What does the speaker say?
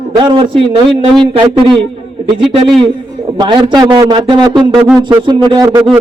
दरवर्षी नवीन नवीन काहीतरी डिजिटली बाहेरच्या माध्यमातून बघून, सोशल मीडियावर बघून.